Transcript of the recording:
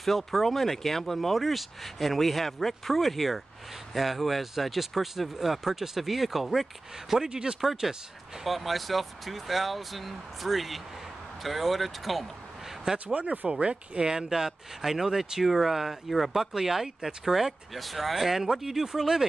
Phil Perlman at Gamblin Motors, and we have Rick Pruitt here, who has just purchased a vehicle. Rick, what did you just purchase? I bought myself a 2003 Toyota Tacoma. That's wonderful, Rick. And I know that you're a Buckleyite, that's correct? Yes, sir, I am. And what do you do for a living?